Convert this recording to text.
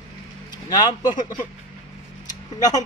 Nyampur. Nyampur.